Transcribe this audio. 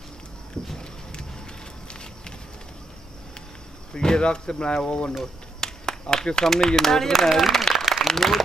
तो ये राख से बनाया हुआ वो नोट आपके सामने, ये नोट बनाया है। नोट।